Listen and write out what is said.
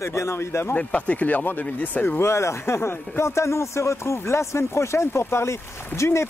Et bien évidemment. Mais particulièrement 2017. Voilà. Quant à nous, on se retrouve la semaine prochaine pour parler d'une